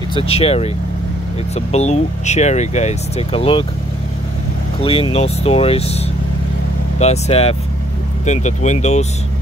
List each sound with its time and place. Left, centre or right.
0.1 s speech: centre
4.7 s speech: centre